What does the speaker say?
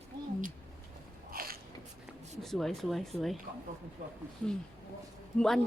สวยสวยสวย วัน